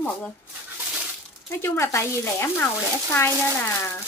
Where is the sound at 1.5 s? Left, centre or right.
Left.